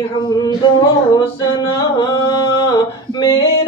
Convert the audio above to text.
हम्दो सना। मेरे।